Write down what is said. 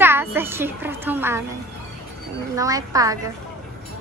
Graça aqui pra tomar, né? Não é paga.